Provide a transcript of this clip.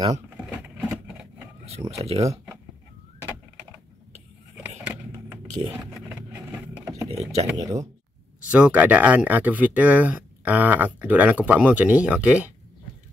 Semua saja. Okey. Saya adjust punya tu. So keadaan cabin filter duduk dalam kompartmen macam ni, okey.